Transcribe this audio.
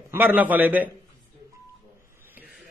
N bara na fala i bɛ.